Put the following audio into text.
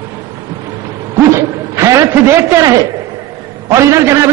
कुछ हैरत से देखते रहे और इधर जनाब।